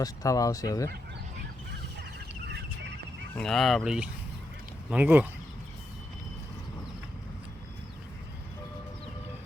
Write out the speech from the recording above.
થવા આવશે હવે. હા, આપણી મંગુ.